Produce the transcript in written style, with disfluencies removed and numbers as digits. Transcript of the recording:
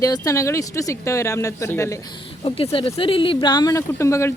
ದೇವಸ್ಥಾನಗಳು ಇಷ್ಟು ಸಿಗ್ತವೆ ರಾಮನಾಥಪುರದಲ್ಲಿ. Okay sir. Sir, ಇಲ್ಲಿ ಬ್ರಾಹ್ಮಣ ಕುಟುಂಬಗಳು.